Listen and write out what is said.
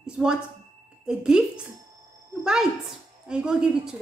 It's worth a gift. You buy it and you go give it to